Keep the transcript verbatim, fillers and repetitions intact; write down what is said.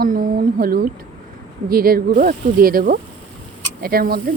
নুন, হলুদ, জিরের গুঁড়ো একটু দিয়ে দেবো এটার মধ্যে।